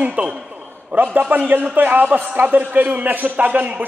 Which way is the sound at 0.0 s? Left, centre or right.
Right.